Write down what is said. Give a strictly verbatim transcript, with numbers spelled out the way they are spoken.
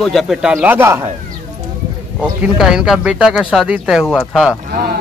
को झपेटा लगा है। और किनका इनका बेटा का शादी तय हुआ था।